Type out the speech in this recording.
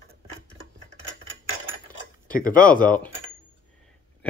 Take the valves out.